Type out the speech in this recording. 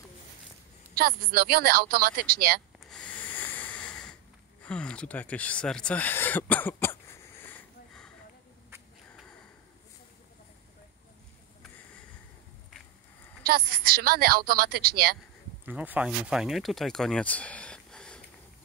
Czas wznowiony automatycznie. Tutaj jakieś serce. Czas wstrzymany automatycznie. No fajnie, fajnie. I tutaj koniec.